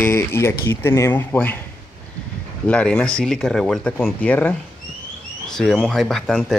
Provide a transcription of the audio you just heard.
Y aquí tenemos pues la arena sílica revuelta con tierra. Si vemos, hay bastante